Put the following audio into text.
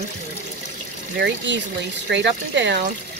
Very easily, straight up and down.